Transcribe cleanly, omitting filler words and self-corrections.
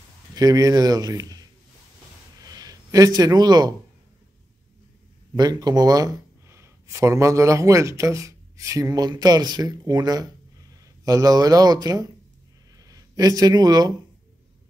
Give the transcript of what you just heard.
Que viene del reel. Este nudo, ven cómo va formando las vueltas sin montarse una al lado de la otra. Este nudo